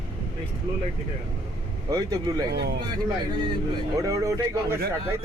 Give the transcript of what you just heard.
Blue light দেখে গেল। ওই তো ব্লু লাইট, ওটাই গঙ্গা স্নান, তাই তো?